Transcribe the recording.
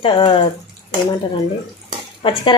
ఏమంటారండి, పచ్చికర.